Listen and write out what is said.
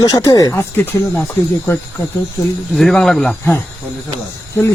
সাথে? আজকে ছিল না, আজকে যে কত 40 জুড়ি বাংলাগুলা। হ্যাঁ, 40।